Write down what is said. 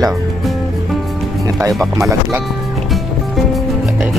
Hello. Nga tayo baka malaglag. Tayo.